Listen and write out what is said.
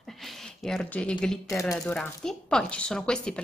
e glitter dorati. Poi ci sono questi per